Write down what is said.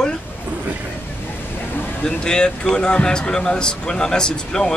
D'une traite, coule en masse, coule en masse, coule en masse, c'est du plomb, hein.